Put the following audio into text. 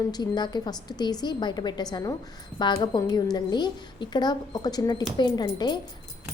నుంచి ఇందాకే ఫస్ట్ తీసి బయట పెట్టేశాను, బాగా పొంగి ఉందండి. ఇక్కడ ఒక చిన్న టిప్ ఏంటంటే,